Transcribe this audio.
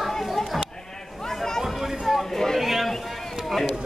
Igen.